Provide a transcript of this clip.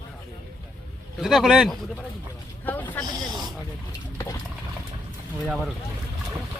জুতা খোলেন। ওই আবার।